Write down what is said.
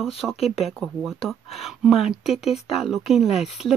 Suck a bag of water. My titty start looking like.